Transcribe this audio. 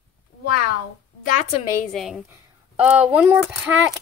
Wow, that's amazing. One more pack.